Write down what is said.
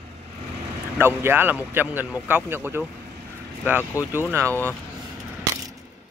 Đồng giá là 100.000 một cốc nha cô chú. Và cô chú nào.